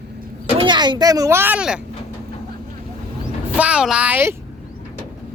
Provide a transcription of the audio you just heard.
ผู้ใหญ่ตั้งแต่มื้อวานแหละ ฟ้าวหลาย